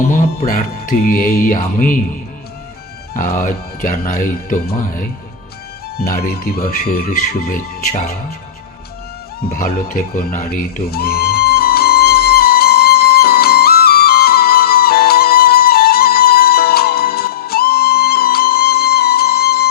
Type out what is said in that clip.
ক্ষমা প্রার্থী এই আমি আজ জানাই তোমায় নারী দিবসের শুভেচ্ছা। ভালো থেকো নারী তুমি।